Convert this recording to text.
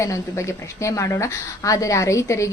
ಅನ್ನೋದ್ರ ಬಗ್ಗೆ ಪ್ರಶ್ನೆ ಮಾಡೋಣ. ಆದರೆ ಆ ರೈತರಿಗೆ.